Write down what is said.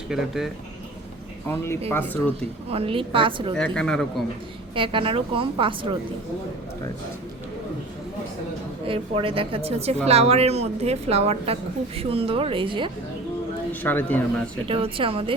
ক্যারেটে only 5 রতি। Only 5 রতি। এক আনারও কম। এক আনারও কম, 5 রতি। এরপরে দেখাচ্ছে হচ্ছে ফ্লাওয়ারের মধ্যে, ফ্লাওয়ারটা খুব সুন্দর, এই যে। 3.5 আনা আছে। এটা হচ্ছে আমাদের।